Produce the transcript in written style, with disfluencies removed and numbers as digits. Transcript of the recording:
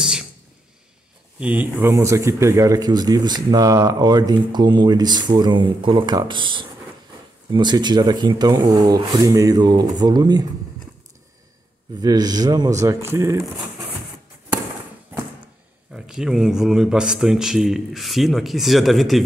E vamos aqui pegar aqui os livros na ordem como eles foram colocados. Vamos retirar aqui então o primeiro volume. Vejamos aqui. Aqui um volume bastante fino aqui. Vocês já devem ter